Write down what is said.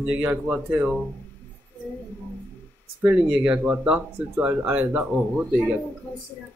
얘기할 것 같아요. 스펠링 얘기할 것 같다? 쓸 줄 알아야 된다? 그것도 얘기할 것 같아.